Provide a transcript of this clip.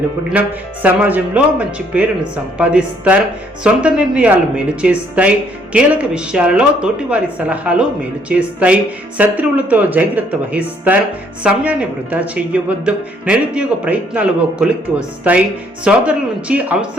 వెలువడిన సమాజంలో మంచి పేరును సంపాదిస్తారు. సొంత నిర్ణయాలు మేలు చేస్తాయి. కీలక విషయాలలో తోటివారి సలహాలు మేలు చేస్తాయి. శత్రువులతో జాగ్రత్త వహిస్తారు. సమయాన్ని వృధా చేయవద్దు. నిరుద్యోగ ప్రయత్నాలు ఓ కొలిక్కి వస్తాయి. సోదరుల నుంచి అవసరం.